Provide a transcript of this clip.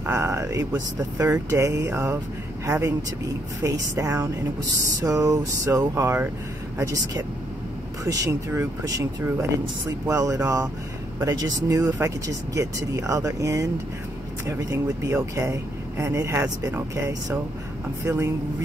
It was the third day of having to be face down, and it was so, so hard. I just kept pushing through, pushing through. I didn't sleep well at all, but I just knew if I could just get to the other end, everything would be okay. And it has been okay. So I'm feeling